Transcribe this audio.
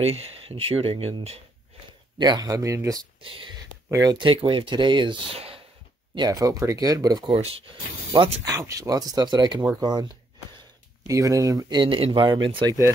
And shooting, and yeah, I mean, just my takeaway of today is, yeah, I felt pretty good, but of course, lots of stuff that I can work on, even in environments like this.